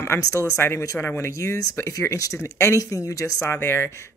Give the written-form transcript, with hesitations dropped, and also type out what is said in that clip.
I'm still deciding which one I want to use, but if you're interested in anything you just saw there,